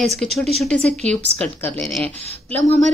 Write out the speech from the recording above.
इसके छोटे छोटे से क्यूब्स कट कर लेने हैं। प्लम हमारे।